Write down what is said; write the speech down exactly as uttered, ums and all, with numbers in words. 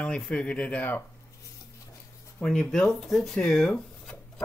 Finally figured it out. When you built the two,